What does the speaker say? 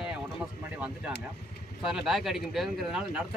1.5 மாதத்துக்கு முன்னாடி வந்துட்டாங்க. ஸோ அதனால் பேக் அடிக்க முடியாதுங்கிறதுனால நடத்த.